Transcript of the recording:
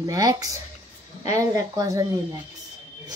Max and Rayquaza VMAX.